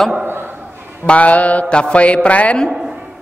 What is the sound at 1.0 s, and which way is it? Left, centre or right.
A man's voice, left.